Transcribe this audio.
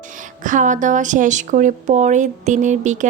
খাওয়া দাওয়া শেষ করে পরের দিনের বিকাল।